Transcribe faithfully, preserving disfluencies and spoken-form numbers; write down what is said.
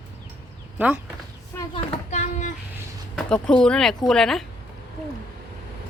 เนาะ มาสั่งกับกังอะ กับครูนั่นแหละครูอะไรนะ กุ้ง